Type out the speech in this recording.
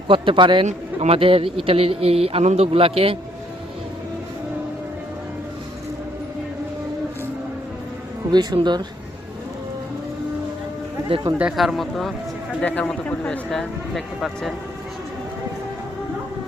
করতে পারেন আমাদের ইটালির এই আনন্দগুলাকে। খুবই সুন্দর, দেখুন, দেখার মতো পরিবেশটা দেখতে পাচ্ছেন।